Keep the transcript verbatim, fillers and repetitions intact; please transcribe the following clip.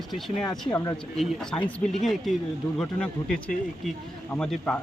স্টেশনে আছি আমরা। এই সায়েন্স বিল্ডিংয়ে একটি দুর্ঘটনা ঘটেছে। একটি আমাদের।